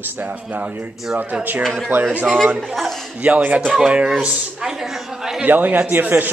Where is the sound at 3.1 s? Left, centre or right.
Right; by 5.4 s centre.